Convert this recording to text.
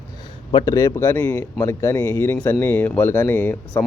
But రేపు కానీ మనకి కానీ హీరింగ్స్ అన్నీ వాళ్ళు కానీ.